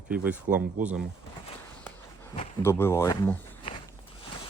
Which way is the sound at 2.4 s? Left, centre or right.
Centre.